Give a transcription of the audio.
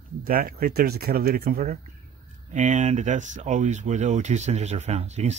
That right there is the catalytic converter, and that's always where the O2 sensors are found. So you can